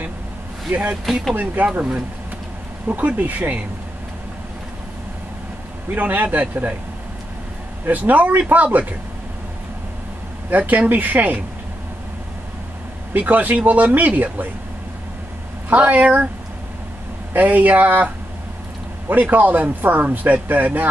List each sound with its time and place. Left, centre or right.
0.7 s speech: right
5.9 s speech: right
7.8 s speech: right
10.5 s speech: right
13.1 s speech: right
15.7 s speech: right
17.3 s speech: right
19.3 s speech: right